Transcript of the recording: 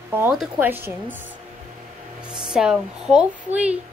All the questions. So hopefully.